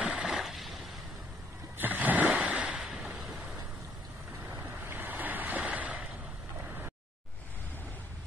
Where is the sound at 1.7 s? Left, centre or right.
Right.